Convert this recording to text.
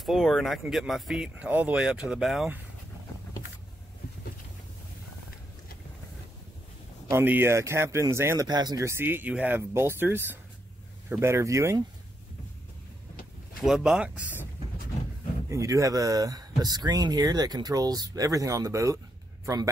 Four, and I can get my feet all the way up to the bow. On the captain's and the passenger seat, you have bolsters for better viewing. Glove box. And you do have a screen here that controls everything on the boat from